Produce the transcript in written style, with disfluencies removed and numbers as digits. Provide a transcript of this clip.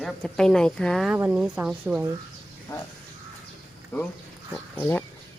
จะไปไหนคะวันนี้สาวสวย ไปแล้ว